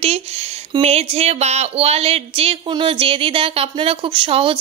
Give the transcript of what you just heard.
মেঝে বা ওয়ালের যে কোনো জেদি দাগ আপনারা খুব সহজে।